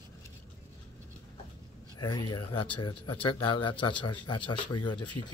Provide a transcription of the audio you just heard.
There you go. That's it. That's it. That's actually good. If you